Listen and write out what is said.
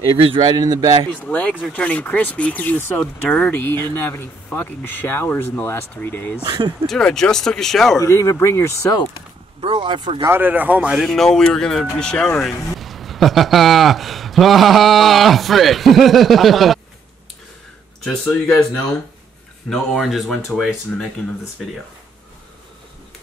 Avery's riding in the back. His legs are turning crispy because he was so dirty. He didn't have any fucking showers in the last 3 days. Dude, I just took a shower. You didn't even bring your soap. Bro, I forgot it at home. I didn't know we were going to be showering. Oh, frick. Just so you guys know, no oranges went to waste in the making of this video.